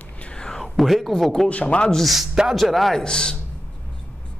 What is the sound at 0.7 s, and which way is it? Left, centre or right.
Speech, centre.